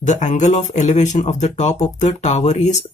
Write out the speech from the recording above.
The angle of elevation of the top of the tower is.